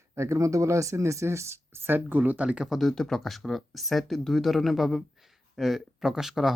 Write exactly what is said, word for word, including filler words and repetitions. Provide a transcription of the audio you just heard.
একের মধ্যে বলা হয়েছে নিচে সেটগুলো তালিকা পদ্ধতিতে প্রকাশ করা। সেট দুই ধরনের ভাবে প্রকাশ করা।